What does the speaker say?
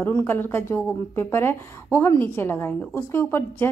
Maroon colour का जो paper है वो हम नीचे लगाएंगे। उसके ऊपर